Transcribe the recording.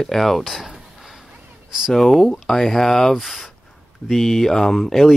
Out. So I have the LED.